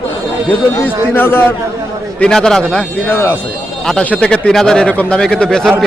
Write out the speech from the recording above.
বেতন পিস 3000। 3000 আছে না? 3000 আছে। 2800 থেকে 3000 এরকম দামে কিন্তু বেসন।